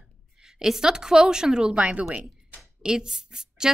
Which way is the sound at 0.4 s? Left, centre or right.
Centre.